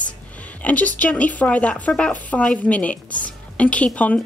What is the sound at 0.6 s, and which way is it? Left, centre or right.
A woman's voice, centre.